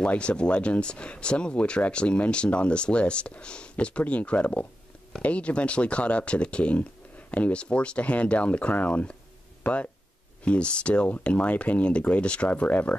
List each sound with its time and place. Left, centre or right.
0.0 s speech: left
10.4 s speech: left